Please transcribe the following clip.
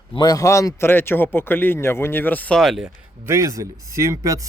Меган третього покоління в універсалі, дизель 7500.